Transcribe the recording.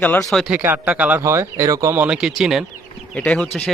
Colour 6 থেকে 8টা colour হয়, এরকম অনেকেই চিনেন। এটাই হচ্ছে সে।